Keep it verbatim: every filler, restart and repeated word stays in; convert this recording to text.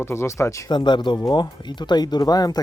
To zostać standardowo. I tutaj dorwałem.